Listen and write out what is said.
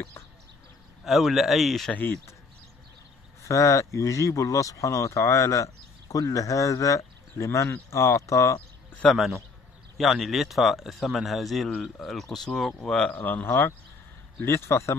أو لأي شهيد. فيجيب الله سبحانه وتعالى كل هذا لمن أعطى ثمنه، يعني اللي يدفع ثمن هذه القصور والأنهار، اللي يدفع ثمن.